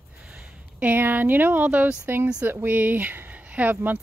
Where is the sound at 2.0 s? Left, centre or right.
Right.